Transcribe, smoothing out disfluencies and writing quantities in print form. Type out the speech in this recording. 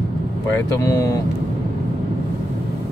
Поэтому.